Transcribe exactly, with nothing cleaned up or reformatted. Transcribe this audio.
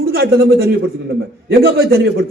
சுடுகாட்டில் தான் போய் தனிமைப்படுத்தணும். நம்ம எங்க போய் தனிமைப்படுத்த?